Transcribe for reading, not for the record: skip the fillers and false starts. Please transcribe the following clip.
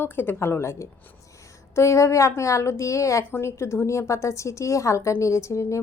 খেতে ভালো লাগে। তো এইভাবে আমি আলু দিয়ে এখন একটু ধনিয়া পাতা ছিটিয়ে হালকা নেড়ে ছেড়ে নেব।